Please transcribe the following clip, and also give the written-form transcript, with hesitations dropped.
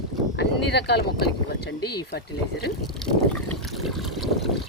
అన్ని రకాల మొక్కలకి ఇవ్వచ్చండి ఈ ఫర్టిలైజర్.